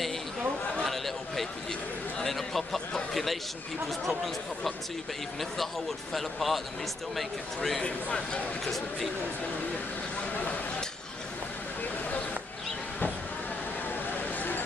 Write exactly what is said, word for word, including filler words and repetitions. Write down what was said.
And a little paper you. And in a pop-up population, people's problems pop up too, but even if the whole world fell apart, then we still make it through, because we're people.